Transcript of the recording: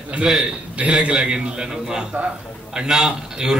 ಅಂದ್ರೆ ಡೈಲಾಗ್ ಏನಿಲ್ಲ, ನಮ್ಮ ಅಣ್ಣ ಇವರು.